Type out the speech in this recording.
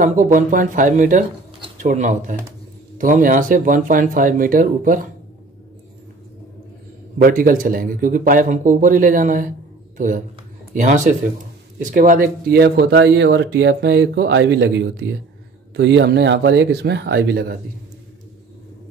हमको 1.5 मीटर छोड़ना होता है, तो हम यहाँ से 1.5 मीटर ऊपर वर्टिकल चलेंगे, क्योंकि पाइप हमको ऊपर ही ले जाना है। तो यहाँ से देखो, इसके बाद एक TF होता है ये, और TF में एक IV लगी होती है, तो ये हमने यहाँ पर एक इसमें IV लगा दी।